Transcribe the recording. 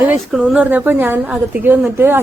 വിശക്കണമെന്ന് പറഞ്ഞപ്പോ ഞാൻ അകത്തേക്ക് വന്നിട്ട്.